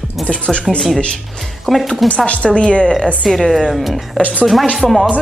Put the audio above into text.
Muitas pessoas conhecidas. Como é que tu começaste ali a ser as pessoas mais famosas?